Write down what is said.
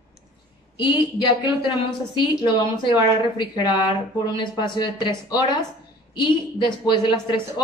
Y ya que lo tenemos así, lo vamos a llevar a refrigerar por un espacio de 3 horas y después de las 3